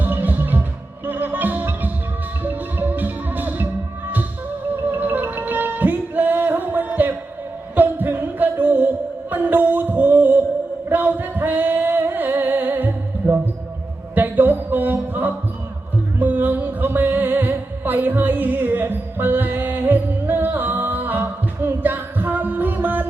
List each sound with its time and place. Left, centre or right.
0.0 s music: right
4.9 s music: right
10.8 s singing: right
13.2 s music: right